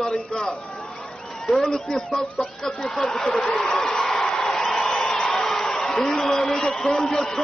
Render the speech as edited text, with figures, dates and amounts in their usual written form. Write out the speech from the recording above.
ఇంకా తోలు తీస్తాం, తొక్క తీస్తాం, గుర్తుపెట్టుకోండి. మీరు నా మీద ట్రోల్.